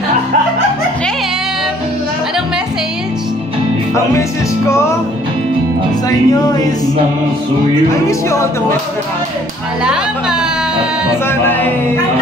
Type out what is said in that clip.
JM! Anong message? Ang message ko sa inyo is I wish you all the best. Salamat! Sana ay